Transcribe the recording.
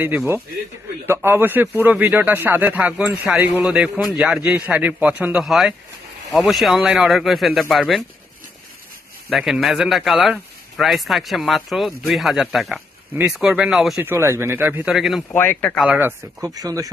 দিব। তো অবশ্যই পুরো ভিডিওটার সাথে থাকুন, শাড়িগুলো দেখুন, যার যেই শাড়ির পছন্দ হয় অবশ্যই অনলাইন অর্ডার করে ফেলতে পারবেন। দেখেন magenta colour, price থাকছে মাত্র 2000 টাকা। মিস করবেন না, অবশ্যই চলে আসবেন। এটার ভিতরে কিন্তু কয়েকটা কালার আছে, খুব সুন্দর।